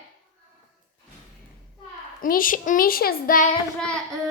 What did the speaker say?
Mi się zdaje, że.